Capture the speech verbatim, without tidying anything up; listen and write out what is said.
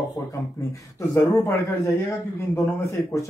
Of a company. तो जरूर पढ़कर जाइएगा क्योंकि इन दोनों में से एक क्वेश्चन।